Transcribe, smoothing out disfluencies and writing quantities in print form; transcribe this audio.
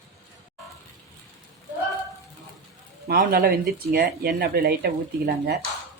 மாவு நல்லா வெந்துடுச்சுங்க. எண்ணெய் அப்படியே லைட்டாக ஊற்றிக்கலாங்க.